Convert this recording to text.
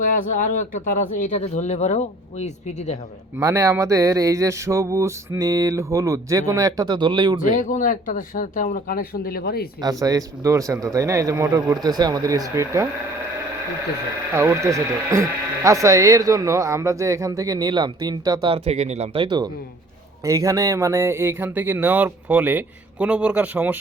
আছে, আরও একটা তার আছে, এইটাতে ধরলে পরেও ওই স্পিডই দেখাবে। মানে আমাদের এই যে সবুজ, নীল, হলুদ যে কোনো একটাতে ধরলেই উঠবে। যে কোনো একটার সাথে আমরা কানেকশন দিলে পরে স্পিড। আচ্ছা, ধরছেন তো, তাই না? এই যে মোটর ঘুরতেছে, আমাদের স্পিডটা উঠতেছে। হ্যাঁ, উঠতেছে তো। আচ্ছা, এর জন্য আমরা যে এখান থেকে নিলাম, তিনটা তার থেকে নিলাম, তাই তো? এইখানে মানে এইখান থেকে নেওয়ার ফলে কোনো প্রকার সমস্যা।